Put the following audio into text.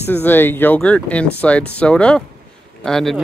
This is a yogurt inside soda, and it